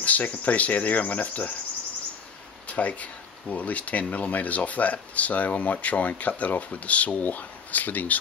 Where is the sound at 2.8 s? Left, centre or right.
Left.